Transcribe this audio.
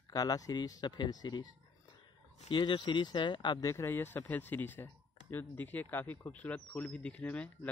काला सीरीज, सफ़ेद सीरीज। ये जो सीरीज है आप देख रहे हैं, ये सफ़ेद सीरीज है, जो देखिए काफ़ी खूबसूरत फूल भी दिखने में।